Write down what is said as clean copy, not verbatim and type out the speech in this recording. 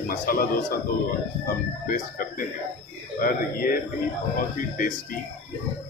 मसाला डोसा तो हम टेस्ट करते हैं, पर ये भी बहुत ही टेस्टी।